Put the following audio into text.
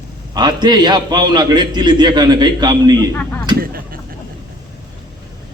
आते ह्या पाहुणाकडे तिले देखानं काही काम नाहीये.